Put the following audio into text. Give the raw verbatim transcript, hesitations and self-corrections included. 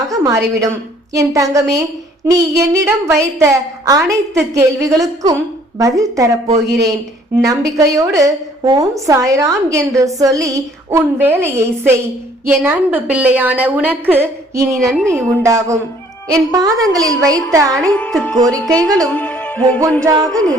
மாறிவிடும். என் தங்கமே, நீ என்னிடம் வைத்த அனைத்து கேள்விகளுக்கும் பதில் தரப்போகிறேன். நம்பிக்கையோடு ஓம் சாய்ராம் என்று சொல்லி உன் வேலையை செய். என் அன்பு பிள்ளையான உனக்கு இனி நன்மை உண்டாகும். என் பாதங்களில் வைத்த அனைத்து கோரிக்கைகளும் ஒவ்வொன்றாக.